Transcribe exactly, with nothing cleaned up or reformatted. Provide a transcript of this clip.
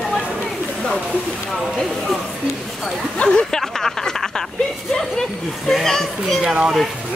No, he just mad because he ain't got all this.